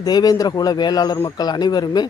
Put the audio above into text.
தேவேந்திரகுல வேளாளர் மக்கள் அனைவருமே.